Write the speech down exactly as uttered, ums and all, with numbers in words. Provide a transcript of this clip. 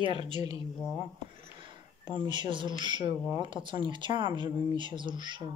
Pierdzieliło, bo mi się zruszyło to, co nie chciałam, żeby mi się zruszyło.